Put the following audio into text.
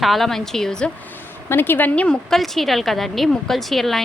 చాలా మంచి యూజ్. మనకి ఇవన్నీ ముక్కల చీరలు కదండి. ముక్కల చీరలు.